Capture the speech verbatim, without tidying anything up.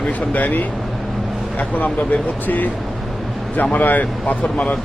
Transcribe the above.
Permission দেয়নি। এখন আমরা বের হচ্ছি জামারায় পাথর মারার।